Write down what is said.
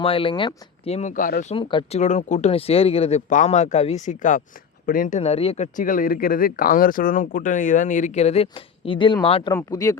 இல்லைங்க, திமுக அரசும் கட்சிகளுடன் கூட்டணி சேருகிறது. பாமக, விசிக அப்படின்ட்டு நிறைய கட்சிகள் இருக்கிறது. காங்கிரசுடனும் கூட்டணி தான் இருக்கிறது. இதில் மாற்றம் புதிய.